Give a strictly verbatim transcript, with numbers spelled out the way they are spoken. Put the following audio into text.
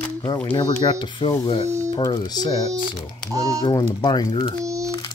But we never got to fill that part of the set, so that'll go in the binder.